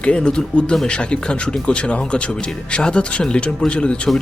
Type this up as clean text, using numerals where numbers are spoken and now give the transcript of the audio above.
নতুন উদ্যমে শাকিব খান শুটিং করছেন অহংকার ছবিটির। শাহাদাত হোসেন লিটন পরিচালিত ছবিটির।